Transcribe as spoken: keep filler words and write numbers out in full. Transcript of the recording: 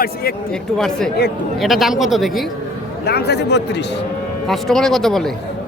একটু বাড়ছে। একটু। এটা দাম কত দেখি? দাম চাইছে বত্রিশ। কাস্টমারে কত বলে?